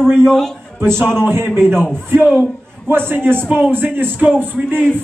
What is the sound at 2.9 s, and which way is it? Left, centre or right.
A man's voice, right.